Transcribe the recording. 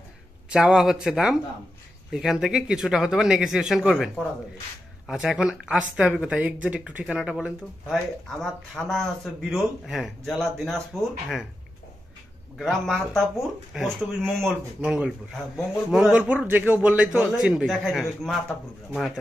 চাওয়া হচ্ছে দাম, এখান থেকে কিছুটা হয়তো বা নেগোসিয়েশন করবেন, করা যাবে। আচ্ছা, এখন আসতে হবে কোথায় এক্সাক্ট একটু ঠিকানাটা বলেন তো। ভাই আমার থানা হচ্ছে বিরল, হ্যাঁ, জেলা দিনাজপুর, হ্যাঁ, গ্রাম মাহাতাপুর, পোস্ট অফিস মঙ্গলপুর। মঙ্গলপুর। হ্যাঁ, মঙ্গলপুর। মঙ্গলপুর যে কেউ বললেই তো চিনবে, দেখাই দেবে মাহাতাপুর গ্রাম।